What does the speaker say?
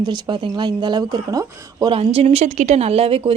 வந்துருச்சு பார்த்தீங்களா? இந்த அளவுக்கு இருக்கணும். ஒரு 5 நிமிஷத்துக்கிட்ட நல்லாவே கொதி.